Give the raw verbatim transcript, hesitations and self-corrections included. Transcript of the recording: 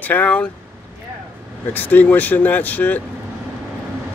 Town. Extinguishing that shit.